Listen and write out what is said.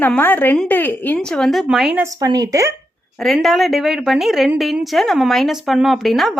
நம்ம 2 இன்ச் வந்து மைனஸ் பண்ணிட்டு ரெண்டால் டிவைட் பண்ணி 2 இன்ச்சை நம்ம மைனஸ் பண்ணோம் அப்படின்னா